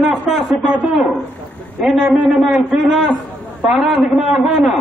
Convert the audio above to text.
Να φτάσει παντού. Είναι μήνυμα ελπίδας, παράδειγμα αγώνα.